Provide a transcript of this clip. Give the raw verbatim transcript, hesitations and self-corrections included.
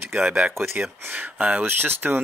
Guy back with you. I was just doing